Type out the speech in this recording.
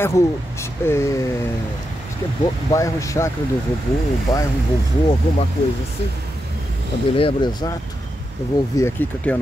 Bairro, acho que é bairro Chácara do Vovô, ou bairro Vovô, alguma coisa assim. Não me lembro exato. Eu vou ver aqui que eu tenho.